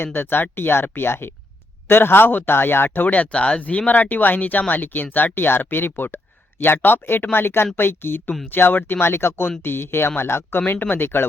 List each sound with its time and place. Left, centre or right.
0.0 s speech: left
3.3 s speech: left